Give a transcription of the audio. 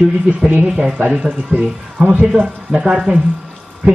शिव जी की स्त्री है चाहे कालिका की स्त्री है, हम उसे तो नकारते नहीं। फिर।